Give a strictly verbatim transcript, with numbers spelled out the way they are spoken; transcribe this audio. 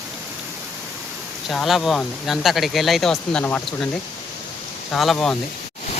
చాలా బాగుంది. ఇదంతా అక్కడికి వెళ్ళి అయితే వస్తుంది అన్నమాట. చూడండి, చాలా బాగుంది.